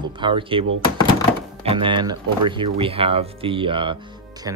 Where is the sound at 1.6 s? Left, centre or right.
Centre.